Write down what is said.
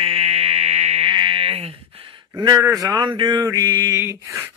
Nerders on duty.